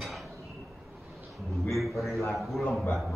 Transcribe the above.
Duwe perilaku lembah.